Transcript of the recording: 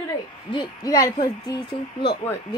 You gotta put these two. Look. What?